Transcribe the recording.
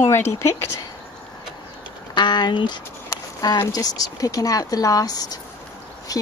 Already picked, and just picking out the last few.